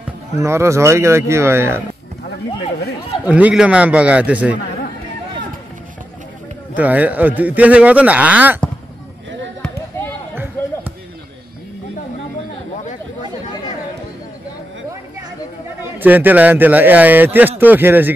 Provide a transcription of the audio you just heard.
Nurse भयो कि के भयो यार, निक्ल्यो माम पकायो त्यसै। त्यो त्यसै गर्छ नि। त्यसलाई ए त्यस्तो खेलेपछि।